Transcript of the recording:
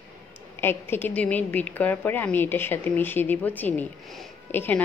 1 থেকে 2 minute bit করার পরে আমি এটার সাথে মিশিয়ে দিব চিনি। এখানে।